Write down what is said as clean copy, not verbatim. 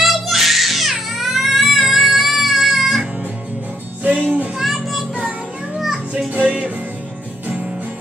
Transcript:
Sing. Sing, please.